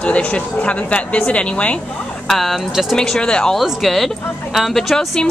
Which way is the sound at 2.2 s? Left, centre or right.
Centre.